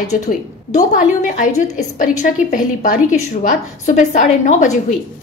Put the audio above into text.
आयोजित हुई। दो पालियों में आयोजित इस परीक्षा की पहली पारी की शुरुआत सुबह 9:30 बजे हुई।